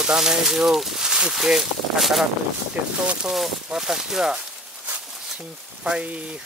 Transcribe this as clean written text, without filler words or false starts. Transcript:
ダメージを受けたからといって、そうそう私は心配。